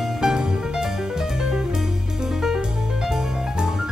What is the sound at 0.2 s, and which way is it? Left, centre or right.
Music, centre.